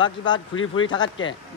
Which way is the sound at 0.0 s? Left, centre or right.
Centre.